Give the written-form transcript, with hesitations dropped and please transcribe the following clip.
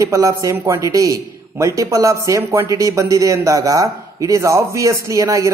Multiple of same quantity. Multiple of same quantity ಬಂದಿದೆ ಅಂದಾಗ it is obviously ಏನಾಗಿರುತ್ತೆ?